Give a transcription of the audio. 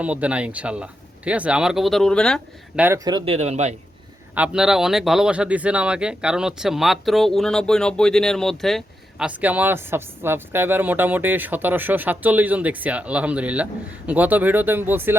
মধ্যে নাই ইনশাল্লাহ, ঠিক আছে? আমার কবুতর উড়বে না, ডাইরেক্ট ফেরত দিয়ে দেবেন ভাই। আপনারা অনেক ভালোবাসা দিচ্ছেন আমাকে, কারণ হচ্ছে মাত্র 89-90 দিনের মধ্যে আজকে আমার সাবস্ক্রাইবার মোটামুটি 1747 জন দেখছি আলহামদুলিল্লাহ। গত ভিডিওতে আমি বলছিলাম।